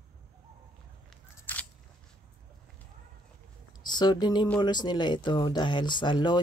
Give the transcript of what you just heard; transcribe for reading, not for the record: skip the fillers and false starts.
So, dinemolish nila ito dahil sa low.